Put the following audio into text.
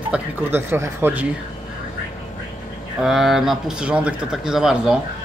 Tak mi kurde trochę wchodzi. Na pusty żołądek to tak nie za bardzo.